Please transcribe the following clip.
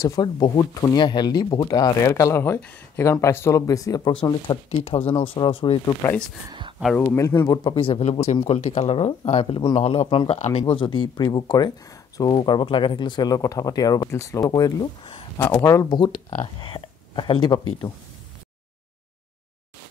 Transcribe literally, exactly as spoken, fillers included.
Shepherd বহুত ধুনীয়া, healthy, বহুত ৰেয়াৰ কালাৰ হয়, সেইকাৰণে প্ৰাইচটো অলপ বেছি, এপ্ৰক্সিমেটলি থাৰ্টি থাউজেণ্ডৰ ওচৰা ওচৰি এইটোৰ প্ৰাইচ। আৰু male female both puppies available, same quality কালাৰৰ এভেইলেবল নহ'লেও আপোনালোকে আনিব যদি প্ৰি বুক কৰে। চ' কাৰোবাক লগা থাকিলে চেলৰ কথা পাতি আৰু ডিটেইলছ ল'ব কৈ দিলোঁ। অভাৰঅল বহুত হেল্ডি পাপি এইটো।